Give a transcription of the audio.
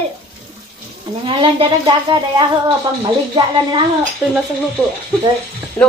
Ano nga lang daragdaga, dayaho, pang maligya lang na ho. Ito yung lasang luto.